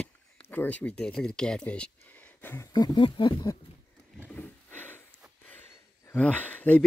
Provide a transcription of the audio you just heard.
Of course we did. Look at the catfish. Well, they